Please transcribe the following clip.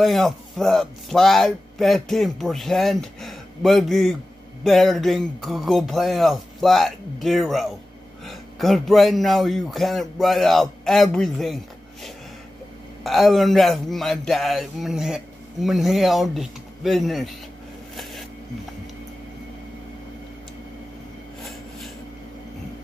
A flat 15% would be better than Google paying a flat 0. Because right now you can't write off everything. I learned that from my dad when he owned his business.